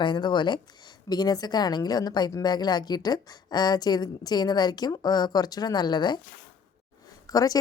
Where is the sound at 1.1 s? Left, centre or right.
Left.